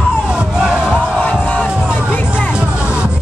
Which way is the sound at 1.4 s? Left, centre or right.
Left.